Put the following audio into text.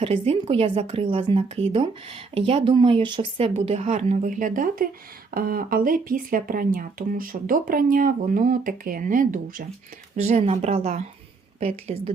Резинку я закрила з накидом. Я думаю, що все буде гарно виглядати, але після прання, тому що до прання воно таке не дуже. Вже набрала петлі з.